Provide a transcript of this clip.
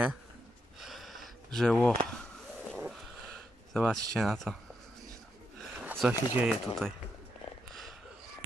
Że ło. Zobaczcie na to. Co się dzieje tutaj.